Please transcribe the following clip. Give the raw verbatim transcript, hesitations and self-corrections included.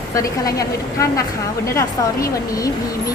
สวัสดีค่ะกัลยาณมิตรทุกท่านนะคะวันนี้ดัสตอรี่วันนี้มี